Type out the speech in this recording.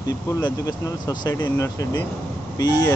People Educational Society University, PESU.